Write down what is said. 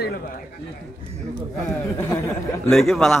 Lha iki malah.